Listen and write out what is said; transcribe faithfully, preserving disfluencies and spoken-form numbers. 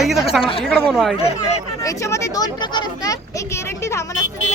इथं सांग, इकडे बोलवा इकडे. याच्यामध्ये दोन प्रकार असतात. एक एरंडी धामण असते.